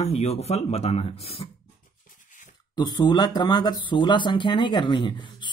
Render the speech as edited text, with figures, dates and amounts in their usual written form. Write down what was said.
योगफल बताना है। तो 16 क्रमागत 16 संख्या नहीं करनी है।